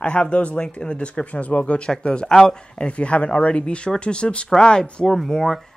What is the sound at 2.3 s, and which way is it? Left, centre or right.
Speech, centre.